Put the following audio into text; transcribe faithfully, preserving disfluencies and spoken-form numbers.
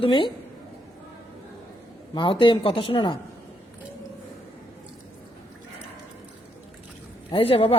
তুমি? মাহতিম কথা শোনো না। এই যে বাবা।